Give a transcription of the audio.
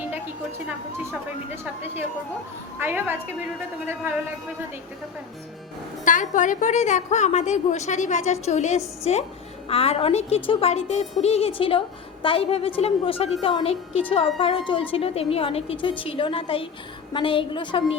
দিনটা কী করছি না করছি সবাই মিলে সাথে শেয়ার করবো। I hope আজকে ভিডিওটা তোমাদের ভালো লাগবে, তো দেখতে থাকো। তারপরে পরে দেখো আমাদের গ্রোসারি বাজার চলে এসছে, আর অনেক কিছু বাড়িতে ফুরিয়ে গেছিলো, তাই ভেবেছিলাম গ্রোসারিতে অনেক কিছু অফারও চলছিল, তেমনি অনেক কিছু ছিল না, তাই মানে এগুলো সব নিয়ে।